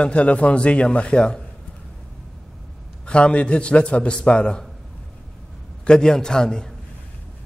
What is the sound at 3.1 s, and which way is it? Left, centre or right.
A man's voice, left.